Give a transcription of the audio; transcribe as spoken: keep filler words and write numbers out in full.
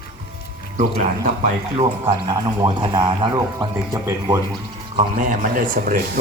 ลูกหลานต้องไปร่วมกันนะอนุโมทนานะลูกมันถึงจะเป็นบุญของแม่มันได้สำเร็จ